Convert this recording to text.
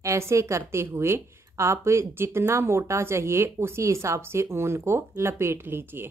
ऐसे करते हुए आप जितना मोटा चाहिए उसी हिसाब से ऊन को लपेट लीजिए।